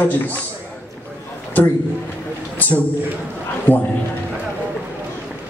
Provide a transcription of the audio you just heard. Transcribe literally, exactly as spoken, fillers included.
Judges. Three, two, one.